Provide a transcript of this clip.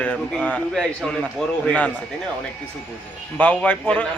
ইউটিউবে এসে অনেক বড় হয়ে গেছে, তাই না? অনেক কিছু বুঝে। বাবু ভাই পরে।